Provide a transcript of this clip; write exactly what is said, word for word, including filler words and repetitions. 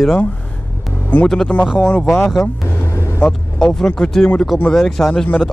We moeten het er maar gewoon op wagen. Want over een kwartier moet ik op mijn werk zijn, dus met het